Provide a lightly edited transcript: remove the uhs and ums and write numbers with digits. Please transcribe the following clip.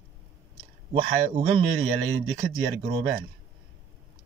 Waxaa uga meel yaalla inay ka diyaar garoobaan.